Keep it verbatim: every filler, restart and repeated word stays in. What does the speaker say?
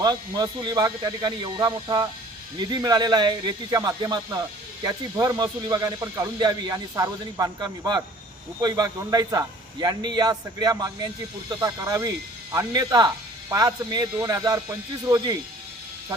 मग महसूल विभाग त्या ठिकाणी एवढा मोठा निधी मिळालेला आहे रेतीच्या माध्यमातून, त्याची भर महसूल विभागाने पण काढून द्यावी आणि सार्वजनिक बांधकाम विभाग उपविभाग दोंडाईचा यांनी या सगळ्या मागण्यांची पूर्तता करावी, अन्यथा पाच मे दोन हजार पंचवीस रोजी.